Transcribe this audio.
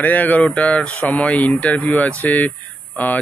11:30টার সময় ইন্টারভিউ আছে।